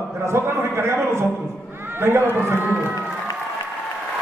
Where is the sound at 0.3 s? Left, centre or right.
Right.